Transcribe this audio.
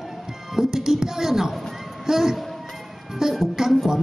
有特技表演哦，嘿，彼有感觉。